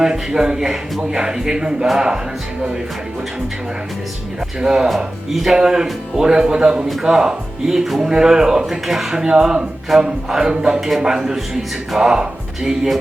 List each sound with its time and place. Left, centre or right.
0.0 s speech: centre
4.6 s speech: centre